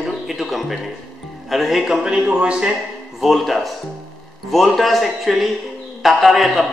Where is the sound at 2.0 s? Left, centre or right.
Centre.